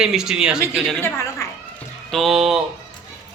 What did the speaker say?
মিষ্টি নিয়ে আসে কেউ জানে। ভালো খায়। তো।